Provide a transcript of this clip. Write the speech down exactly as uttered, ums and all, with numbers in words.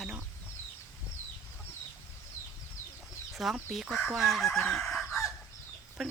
เนาะ สองปีกว่าๆค่ะพี่น้อง